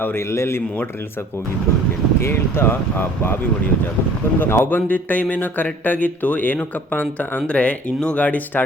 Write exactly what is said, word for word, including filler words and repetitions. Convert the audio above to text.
ಅವ್ರು ಎಲ್ಲೆಲ್ಲಿ ಮೋಟ್ರ್ ಇಳ್ಸಕ್ ಹೋಗಿದ್ರು ಅಂತೇಳಿ ಕೇಳ್ತಾ ಆ ಬಾವಿ ಹೊಡೆಯೋ ಜಾಗಕ್ಕೆ ಬಂದು. ನಾವು ಬಂದಿದ್ದ ಟೈಮ್ ಏನೋ ಕರೆಕ್ಟ್ ಆಗಿತ್ತು. ಏನಕ್ಕಪ್ಪ ಅಂತ ಅಂದ್ರೆ ಇನ್ನೂ ಗಾಡಿ ಸ್ಟಾರ್ಟ್.